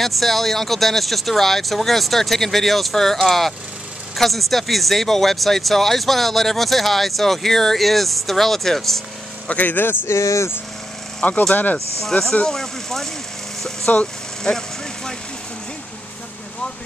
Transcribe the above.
Aunt Sally and Uncle Dennis just arrived, so we're going to start taking videos for Cousin Steffi's Zabo website. So I just want to let everyone say hi. So here is the relatives. Okay, this is Uncle Dennis. Well, hello everybody. We have trees like this in Hinckley, except they've all been